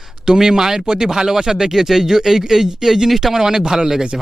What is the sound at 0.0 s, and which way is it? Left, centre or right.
Speech, centre.